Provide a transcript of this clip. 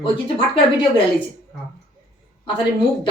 ওই কিছু ফাট করে ভিডিও করে লিছে। মাথার মুখ।